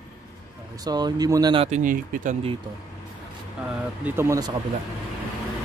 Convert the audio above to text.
Okay, so hindi muna natin hihigpitan dito. At dito muna sa kabila.